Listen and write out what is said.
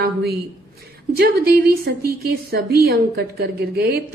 हुई। जब देवी सती के सभी अंग कटकर गिर गए।